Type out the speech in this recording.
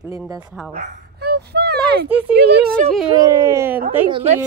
Linda's house. How fun! Nice to see you again. Thank you.